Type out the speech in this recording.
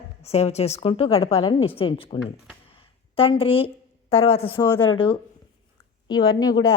సేవ చేసుకుంటూ గడపాలని నిశ్చయించుకున్నది. తండ్రి తర్వాత సోదరుడు ఇవన్నీ కూడా.